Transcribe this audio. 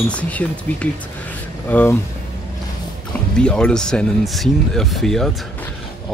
Sich entwickelt, wie alles seinen Sinn erfährt.